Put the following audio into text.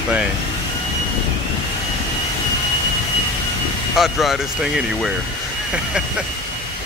Thing. I drive this thing anywhere.